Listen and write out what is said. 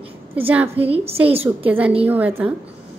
ते जां फिरी स्हेई सुक्के दा निं होऐ तां।